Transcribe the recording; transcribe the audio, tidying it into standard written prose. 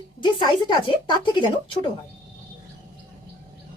যে সাইজটা আছে তার থেকে যেন ছোট হয়।